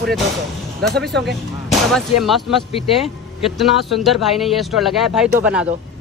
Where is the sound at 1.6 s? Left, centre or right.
Centre.